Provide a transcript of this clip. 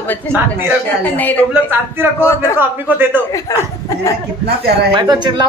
शांति रखो। नहीं। तुम लोग शांति रखो, मेरे को अम्मी को दे दो। है ना, कितना प्यारा है। मैं तो चिल्ला।